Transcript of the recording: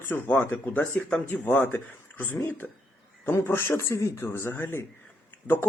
Працювати, кудись їх там дівати. Розумієте? Тому про що це відео взагалі? До